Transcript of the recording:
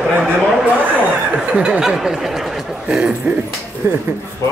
Prender logo lá, pô.